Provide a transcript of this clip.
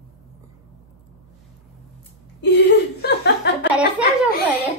Apareceu, Giovana?